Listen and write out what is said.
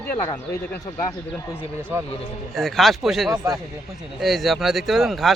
দিয়ে লাগানো। এই দেখেন সব গাছ, এই দেখেন পচে পচে সব ইয়ে গেছে। এই যে ঘাস পচে গেছে। সব গাছ এই দেখেন পচে গেছে। এই যে আপনারা দেখতে পাচ্ছেন ঘাস।